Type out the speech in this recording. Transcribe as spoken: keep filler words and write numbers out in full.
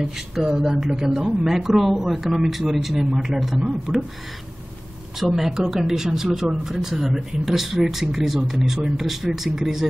Next దాంట్లోకి వెళ్దాం. Macro economics గురించి నేను మాట్లాడతాను ఇప్పుడు. సో మ్యాక్రో కండిషన్స్లో చూడండి friends, interest rates increase అవుతున్నాయి. So interest rates increase.